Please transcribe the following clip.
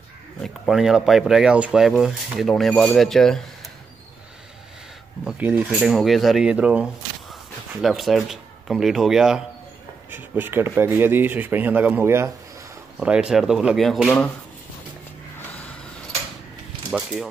اک پانی والا پائپ رہ گیا، ہاؤس پائپ، ایہہ لاؤنے آ بعد وچ۔ باقی ایہدی فٹنگ ہو گئی ساری، ادھروں left side complete ہو گیا، پش کٹ پے گئی ایہدی، سسپینشن دا کم ہو گیا۔ رائٹ سائیڈ توں لگے آ کھولن۔ باقی۔